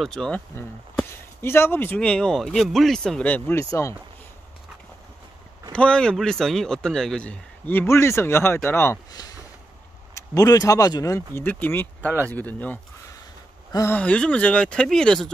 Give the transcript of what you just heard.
그렇죠. 이 작업이 중요해요. 이게 물리성 그래. 물리성. 토양의 물리성이 어떻냐 이거지. 이 물리성 여하에 따라 물을 잡아주는 이 느낌이 달라지거든요. 아, 요즘은 제가 퇴비에 대해서.